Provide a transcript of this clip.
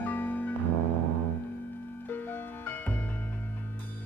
(no speech)